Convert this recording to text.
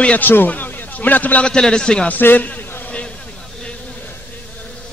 Tune. I'm not even going to tell you the singer, see?